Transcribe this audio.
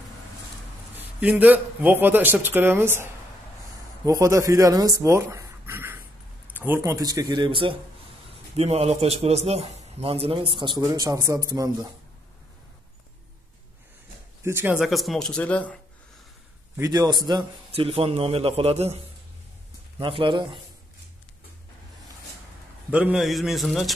Endi Voqada ishlab chiqaramiz. Voqada filialimiz bor. Vulqon pechka kerak bo'lsa, bemalol aloqaga chiqib ko'rasizlar. Manzilimiz Qashqadaryo Shahrisabz tumanida. Pechkani zakaz qilmoqchi bo'lsanglar, video ostida telefon nomerlar qoladi. Narxlari 1 100 000 so'mdan.